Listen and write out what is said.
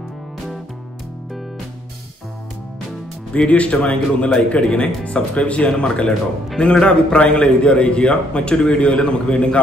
Video ഇഷ്ടമായെങ്കിൽ ഒന്ന് like അടിക്കണേ, subscribe ചെയ്യാനും മറക്കല്ല കേട്ടോ. നിങ്ങളുടെ അഭിപ്രായങ്ങൾ എഴുതി അറിയിക്കുക. മറ്റൊരു വീഡിയോയിൽ നമുക്ക് വീണ്ടും കാണാം.